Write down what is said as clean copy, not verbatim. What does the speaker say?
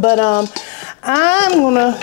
But I'm gonna